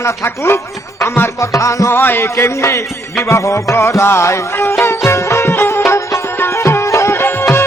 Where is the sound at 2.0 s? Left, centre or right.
Left.